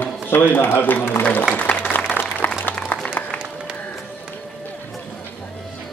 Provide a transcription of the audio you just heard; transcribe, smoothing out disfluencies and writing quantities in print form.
सबैमा हार्दिक अनुरोध गर्दछु।